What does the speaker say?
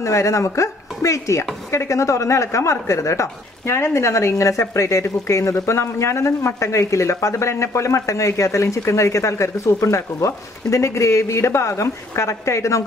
വരെ നമുക്ക് വെയിറ്റ് ചെയ്യാം. ഇടയ്ക്കൊന്ന് തുറന്ന് ഇളക്കാൻ മറക്കരുത് കേട്ടോ. ഞാൻ എന്തിനാണെന്നറിയാം ഇങ്ങനെ സെപ്പറേറ്റ് ആയിട്ട് കുക്ക് ചെയ്യുന്നത്? ഇപ്പൊ ഞാനൊന്നും മട്ടൻ കഴിക്കില്ലല്ലോ. അപ്പൊ അതുപോലെ എന്നെ പോലെ മട്ടൻ കഴിക്കാത്ത അല്ലെങ്കിൽ ചിക്കൻ കഴിക്കാത്ത ആൾക്കാർക്ക് സൂപ്പ് ഉണ്ടാക്കുമ്പോൾ ഇതിന്റെ ഗ്രേവിയുടെ ഭാഗം കറക്റ്റായിട്ട് നമുക്ക്